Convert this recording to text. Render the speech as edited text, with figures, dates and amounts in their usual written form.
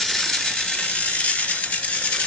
(no speech)